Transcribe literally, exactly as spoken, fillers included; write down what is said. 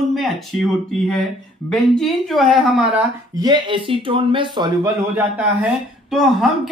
में अच्छी होती है। बेंजीन जो है हमारा ये एसीटोन में सॉल्युबल हो जाता है। तो हम।